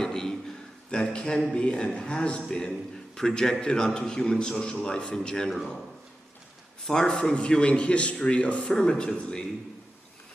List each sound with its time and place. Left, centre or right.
0.0 s a sound: centre
1.1 s a man's voice: centre
6.8 s a man's voice: centre